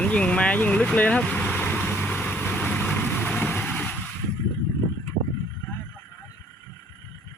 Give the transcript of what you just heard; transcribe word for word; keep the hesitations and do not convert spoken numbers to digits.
ยิ่งมายิ่งลึกเลยนะครับ